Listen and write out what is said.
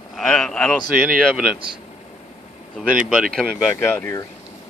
I don't see any evidence of anybody coming back out here.